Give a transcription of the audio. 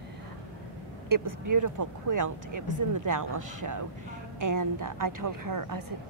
It was a beautiful quilt. It was in the Dallas show. And I told her, I said,